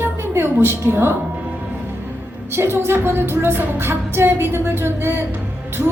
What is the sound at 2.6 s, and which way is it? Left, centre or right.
Music, right.